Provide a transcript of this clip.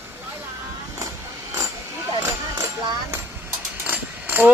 นี่แต่จะ50 ล้าน